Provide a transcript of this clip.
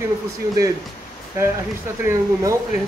No focinho dele. A gente está treinando não, para ele.